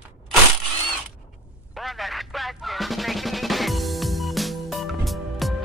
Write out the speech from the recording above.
All that scratching is making me itch.